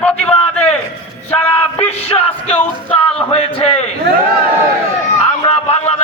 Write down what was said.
প্রতিবাদে সারা বিশ্ব আজকে উত্তাল হয়েছে। আমরা বাংলাদেশ।